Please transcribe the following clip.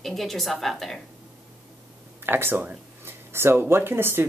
And get yourself out there. Excellent. So what can a student